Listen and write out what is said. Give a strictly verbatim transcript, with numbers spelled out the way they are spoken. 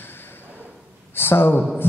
So.